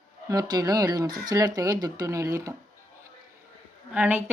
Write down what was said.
முற்றிலும் எழுதி முடிச்சோம். சிலர் தொகை துட்டுன்னு எழுதிட்டோம். அனைத்து.